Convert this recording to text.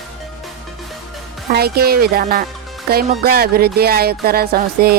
ಆಯ್ಕೆಯ ವಿಧಾನ: ಕೈಮಗ್ಗ ಅಭಿವೃದ್ಧಿ ಆಯುಕ್ತರ ಸಂಸ್ಥೆ.